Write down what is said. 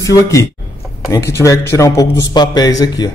Fio aqui. Nem que tiver que tirar um pouco dos papéis aqui, ó.